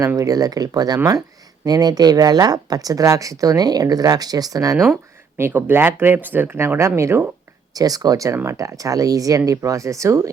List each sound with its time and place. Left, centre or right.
0.0 s speech: right
5.4 s speech: right
7.7 s speech: right